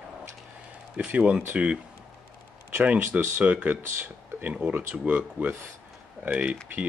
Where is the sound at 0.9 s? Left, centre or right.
Right.